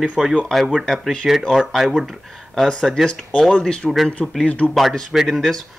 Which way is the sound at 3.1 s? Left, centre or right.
Left.